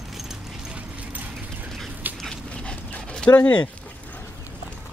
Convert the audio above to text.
Turun sini.